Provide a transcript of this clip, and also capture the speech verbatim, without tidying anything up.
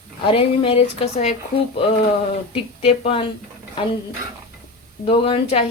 Arrange marriage कसं आहे, खूप टिकते पण आणि दोघांच्याही.